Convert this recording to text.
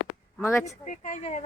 मगच.